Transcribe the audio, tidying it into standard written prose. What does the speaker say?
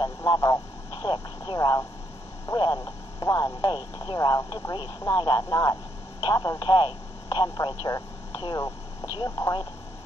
Level 60. Wind 180 degrees 9 knots. CAVOK. Temperature 2. Dew point.